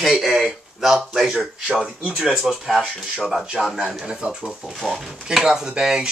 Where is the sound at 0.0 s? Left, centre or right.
Centre.